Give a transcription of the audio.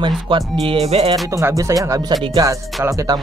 Main squad di EBR itu nggak bisa ya, nggak bisa digas. Kalau kita